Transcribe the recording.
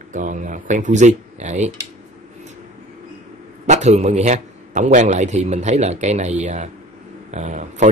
Còn khoen Fuji. Đấy. Bát thường mọi người ha. Tổng quan lại thì mình thấy là cây này phôi.